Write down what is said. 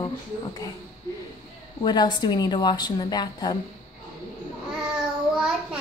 Okay. What else do we need to wash in the bathtub? Wash.